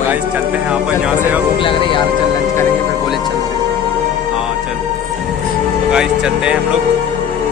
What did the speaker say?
Guys चलते हैं अपन यहाँ से। अब भूख लग रही है यार, चल लंच करेंगे फिर कॉलेज चलते हैं। हाँ चल, तो गाइस चलते हैं हम लोग।